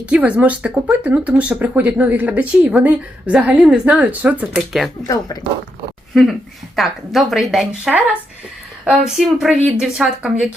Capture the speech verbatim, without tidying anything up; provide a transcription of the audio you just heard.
Які ви зможете купити, ну, тому що приходять нові глядачі, і вони взагалі не знають, що це таке. Добре. Так, добрий день ще раз. Е, Всім привіт дівчаткам, які